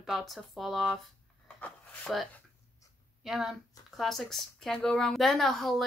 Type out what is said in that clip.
About to fall off. But yeah, man, classics, can't go wrong. Then a